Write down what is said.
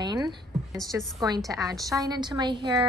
It's just going to add shine into my hair.